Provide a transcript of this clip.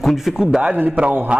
Com dificuldade ali para honrar.